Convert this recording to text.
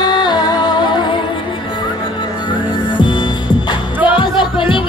Doors opening.